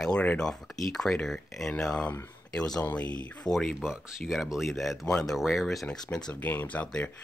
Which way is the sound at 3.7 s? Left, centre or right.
Centre.